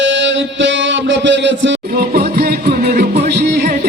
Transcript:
এই তো আমরা পেয়ে গেছি। পথে কোন রূপসী হেঁটে।